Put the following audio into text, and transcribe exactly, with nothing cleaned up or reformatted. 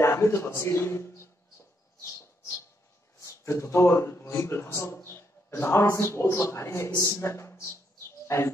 الأعمدة الرئيسية دي في التطور الرهيب اللي حصل اتعرفت وأطلق عليها اسم.